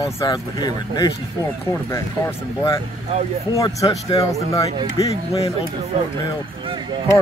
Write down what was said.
Sides, we're here with Nation 4 quarterback Carson Black. 4 touchdowns tonight. Big win over Fort Mill.